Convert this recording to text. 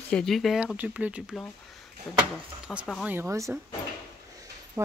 Il y a du vert, du bleu, du blanc, enfin, du blanc transparent et rose.